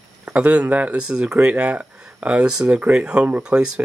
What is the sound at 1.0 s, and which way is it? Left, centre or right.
Speech, centre.